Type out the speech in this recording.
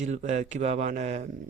Kibaban.